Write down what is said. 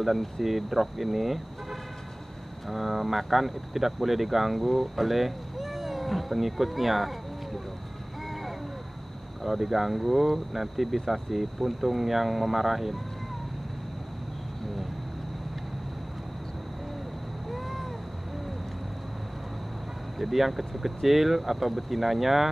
Dan si Drog ini makan itu tidak boleh diganggu oleh pengikutnya gitu. Kalau diganggu nanti bisa si Puntung yang memarahin. Jadi yang kecil-kecil atau betinanya